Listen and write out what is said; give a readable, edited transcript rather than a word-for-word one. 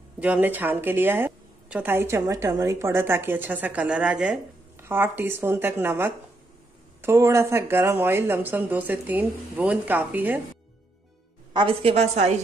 जो हमने छान के लिया है, चौथाई चम्मच टर्मरिक पाउडर ताकि अच्छा सा कलर आ जाए, हाफ टी स्पून तक नमक, थोड़ा सा गरम oil, lump sum 2 से 3 बूंद काफी है। अब इसके बाद सारी